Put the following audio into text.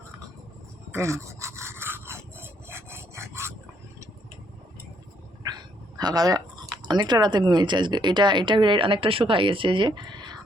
সকালে অনেকটা রাতে ঘুমিয়েছি আজকে। এটা অনেকটা শুকাই গেছে যে।